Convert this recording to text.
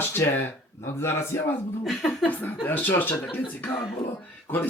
Ще, ну, зараз я вас буду знати. А що ще таке цікаве було, коли